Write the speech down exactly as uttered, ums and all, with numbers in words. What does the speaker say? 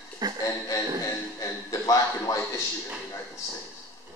and, and, and, and the black and white issue in the United States.